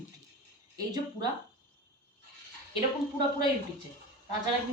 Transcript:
এই যে পুরা এরকম পুরা পুরাই রুটি চাই, তাছাড়া।